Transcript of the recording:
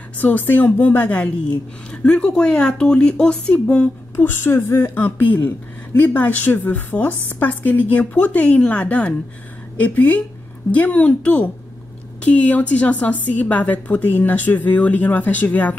So, se yon bon bagay li ye. Lwil kokoye a tou, li osi bon pou cheve anpil. Li bay cheve fòs paske li gen pwoteyin ladan. Epi, gen moun tou ki yon ti jan sansib avèk pwoteyin nan cheve yo, li gen dwa fè cheve a.